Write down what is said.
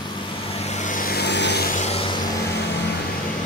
(no speech)